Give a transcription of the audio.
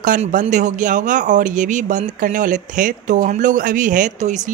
दुकान बंद हो गया होगा और ये भी बंद करने वाले थे, तो हम लोग अभी है तो इसलिए।